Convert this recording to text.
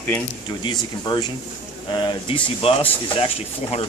In, do a DC conversion. DC bus is actually 400